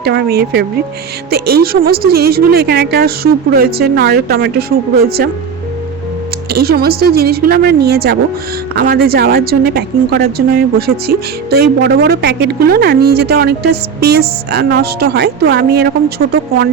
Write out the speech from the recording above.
আমার মেয়ের ফেভারিট। তো এই সমস্ত জিনিসগুলো, এখানে একটা স্যুপ রয়েছে, নরের টমেটো স্যুপ রয়েছে। এই সমস্ত জিনিসগুলো আমরা নিয়ে যাব আমাদের যাওয়ার জন্য, প্যাকিং করার জন্য আমি বসেছি। তো এই বড় বড় প্যাকেটগুলো না নিয়ে যেতে অনেকটা স্পেস নষ্ট হয়, তো আমি এরকম ছোট।